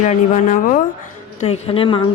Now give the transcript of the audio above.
বিরিয়ানি বানাবো। তো এখানে মাংস।